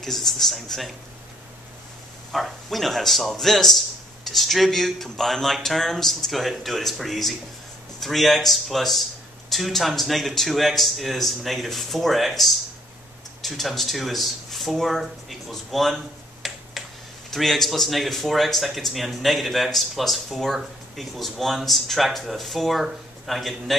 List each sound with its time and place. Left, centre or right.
0.0 s speech: centre
2.3 s speech: centre
16.4 s a sound: centre
17.3 s speech: centre